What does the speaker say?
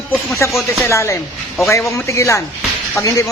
Push mo siya konti sa ilalim. Okay, huwag mo tigilan. Pag hindi mo